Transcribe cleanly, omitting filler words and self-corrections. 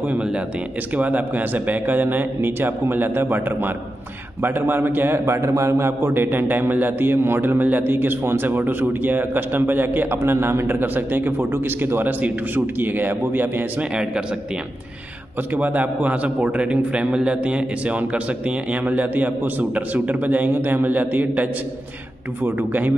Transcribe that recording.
मिल जाती हैं। इसके बाद आपको यहाँ से बैक आ जाना है। नीचे आपको मिल जाता है water mark. Water mark में क्या है, वाटर मार्क में आपको date and time मिल जाती है, मॉडल मिल जाती है, किस फ़ोन से फोटो शूट किया है। कस्टम पर जाके अपना नाम एंटर कर सकते हैं कि फ़ोटो किसके द्वारा शूट किया गया है, वो भी आप यहाँ इसमें ऐड कर सकते हैं। उसके बाद आपको यहाँ से पोर्ट्रेटिंग फ्रेम मिल जाती हैं, इसे ऑन कर सकती हैं। यहाँ मिल जाती है आपको शूटर। शूटर पर जाएंगे तो यहाँ मिल जाती है touch to photo, कहीं भी।